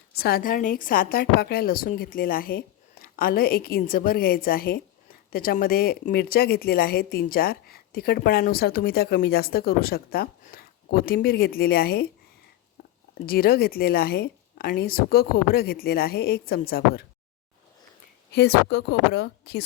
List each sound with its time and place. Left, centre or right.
0.2 s speech: left
13.2 s speech: left
18.3 s a woman's voice: left